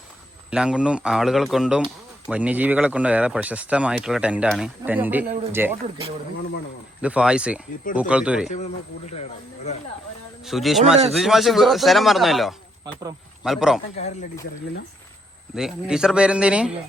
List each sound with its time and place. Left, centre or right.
0.5 s speech: centre
7.0 s speech: centre
10.4 s speech: centre
13.9 s a man's voice: centre
15.5 s speech: centre